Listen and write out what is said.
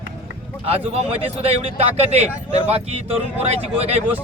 आजोबा मध्ये सुद्धा एवढी ताकद आहे, तर बाकी तरुण पोरायची काही गोष्ट.